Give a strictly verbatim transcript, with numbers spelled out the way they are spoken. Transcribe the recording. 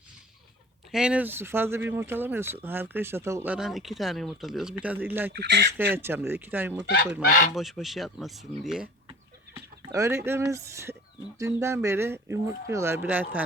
Henüz fazla bir yumurtalamıyoruz arkadaşlar. Tavuklardan iki tane yumurtalıyoruz. Bir tane illa ki kuluçkaya atacağım dedi. İki tane yumurta koydum altına, boş boş yatmasın diye. Ördeklerimiz dünden beri yumurtluyorlar birer tane.